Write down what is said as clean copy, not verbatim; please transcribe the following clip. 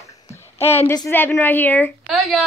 And this is Evan right here. Hey guys.